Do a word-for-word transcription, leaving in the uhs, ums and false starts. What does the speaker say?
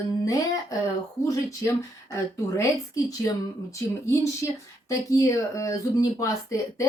Не е, хуже, чим е, турецькі, чим, чим інші такі е, зубні пасти.